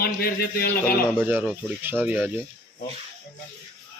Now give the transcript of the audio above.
તલના બજારો થોડીક સારી આજે.